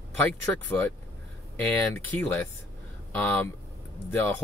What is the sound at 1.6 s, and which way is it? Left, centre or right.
Speech, centre.